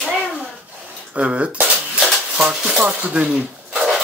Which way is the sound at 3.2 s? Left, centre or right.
Centre.